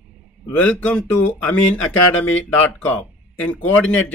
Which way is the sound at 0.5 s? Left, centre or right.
Left.